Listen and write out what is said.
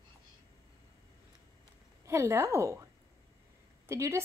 Hello. Did you just